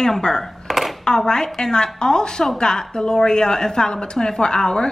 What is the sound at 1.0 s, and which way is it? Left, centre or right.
A woman's voice, left.